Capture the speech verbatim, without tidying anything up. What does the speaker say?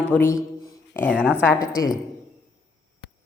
பூரி எதனா சாப்பிட்டுட்டு.